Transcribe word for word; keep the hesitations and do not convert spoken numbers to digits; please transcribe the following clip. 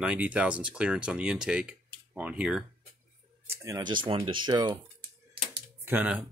ninety thousandths clearance on the intake on here. And I just wanted to show kind of.